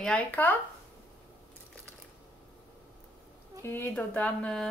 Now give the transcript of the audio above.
Jajka i dodamy